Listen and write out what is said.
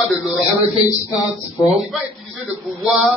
De l'Europe. Everything starts from Il va utiliser le pouvoir.